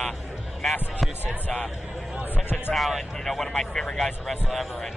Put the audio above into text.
Massachusetts. Such a talent, you know, one of my favorite guys to wrestle ever. And